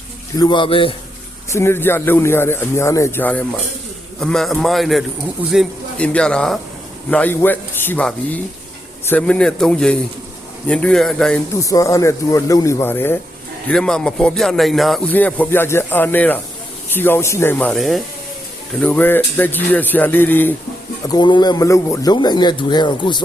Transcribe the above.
ဒီလိုပါပဲစနစ်တကျလုပ်နေရတဲ့အများနဲ့ကြားထဲမှာအမှန်အမှားနဲ့တူအခုဦးဇင်းတင်ပြတာနာရီဝက်ရှိပါပြီ10မိနစ်3ချိန်မြင်တွေ့ရတဲ့အတိုင်းသူ့စွမ်းအားနဲ့သူတော့လုပ်နေပါတယ်ဒီထဲမှာမဖော်ပြနိုင်တာဦးဇင်းရဲ့ဖော်ပြချက်အားနည်းတာရှိကောင်းရှိနိုင်ပါတယ်ဒီလိုပဲအသက်ကြီးတဲ့ဆရာလေးတွေအကုန်လုံးလည်းမလုပ်ဖို့လုပ်နိုင်တဲ့သူတွေကကို